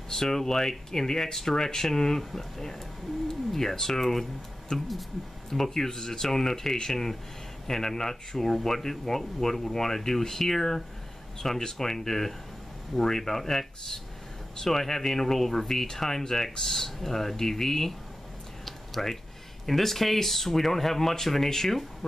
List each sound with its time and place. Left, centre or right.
0.1 s speech: centre
18.7 s a sound: centre
19.6 s speech: centre